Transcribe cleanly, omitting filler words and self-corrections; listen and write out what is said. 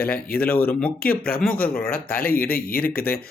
இதுல ஒரு முக்கிய பிரமுகர்களோட தலையீடு இருக்குது.